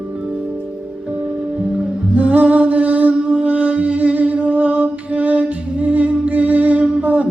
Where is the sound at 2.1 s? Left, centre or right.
Right.